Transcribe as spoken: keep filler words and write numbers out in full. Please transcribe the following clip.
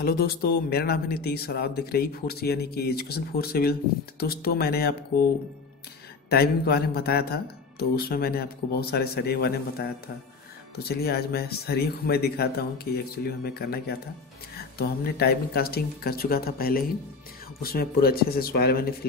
Hello दोस्तों, मेरा नाम है नीतीश और आप देख रहे हैं फोर सी यानी कि education for civil. तो दोस्तों मैंने आपको टाइपिंग के बारे में बताया था, तो उसमें मैंने आपको बहुत सारे सरिये के बारे में बताया था। तो चलिए आज मैं सरिये को मैं दिखाता हूँ कि एक्चुअली हमें करना क्या था। तो हमने टाइपिंग कास्टिंग कर चुका था पहले ही, उसमें पूरा अच्छे से सॉइल मैंने फिल।